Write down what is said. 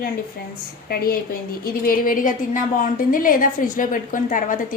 చూడండి friends, ready అయిపోయింది. ఇది వేడివేడిగా తిన్నా బాగుంటుంది, లేదా ఫ్రిడ్జ్లో పెట్టుకొని తర్వాత.